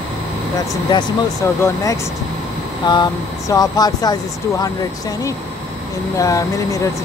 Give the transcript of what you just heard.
That's in decimal, so go next. So our pipe size is 200 centi. In millimeters.